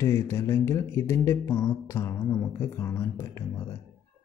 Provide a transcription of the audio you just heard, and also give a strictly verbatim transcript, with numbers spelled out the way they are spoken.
ഇത് അല്ലെങ്കിൽ ഇതിന്റെ പാത്താണ് നമുക്ക് കാണാൻ പറ്റുന്നത്.